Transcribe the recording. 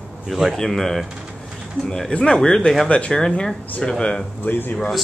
You're like in the. Isn't that weird? They have that chair in here? Sort of a lazy rock.